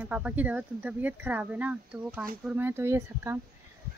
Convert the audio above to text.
पापा की तबीयत ख़राब है ना, तो वो कानपुर में है, तो ये सब काम।